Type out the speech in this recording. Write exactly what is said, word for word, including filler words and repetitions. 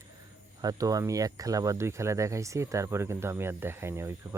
হয়তো আমি এক খেলা বা দুই খেলা দেখাইছি, তারপরে কিন্তু আমি আর দেখাইনি ওই।